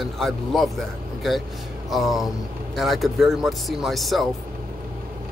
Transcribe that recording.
I love that, okay? And I could very much see myself